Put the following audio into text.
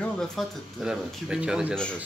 Yok, vefat etti. Öyle mi? Mekanı cennet olsun.